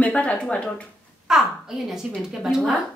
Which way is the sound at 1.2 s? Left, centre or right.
Centre.